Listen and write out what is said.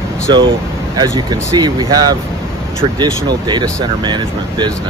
So as you can see, we have traditional data center management business.